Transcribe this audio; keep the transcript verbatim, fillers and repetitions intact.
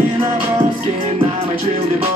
Наброски на мой чил.